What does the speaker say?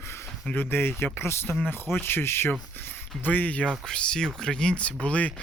людей. Я просто не хочу, щоб ви, як всі українці, були.